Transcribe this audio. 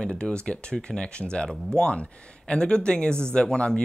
To do is get two connections out of one. And the good thing is that when I'm